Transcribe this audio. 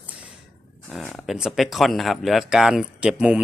เป็น speckle นะครับ เหลือการเก็บมุม